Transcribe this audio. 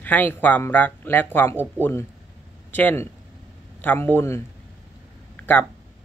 ให้ความรักและความอบอุ่น เช่น ทำบุญกับ